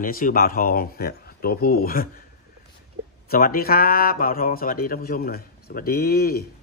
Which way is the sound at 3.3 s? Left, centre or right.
Left.